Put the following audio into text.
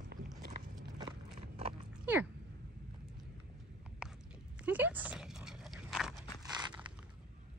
Here. Kijk eens.